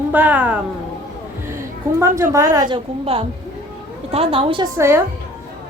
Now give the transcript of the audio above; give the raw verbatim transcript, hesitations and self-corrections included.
군밤. 군밤 좀 봐라, 저 군밤. 다 나오셨어요?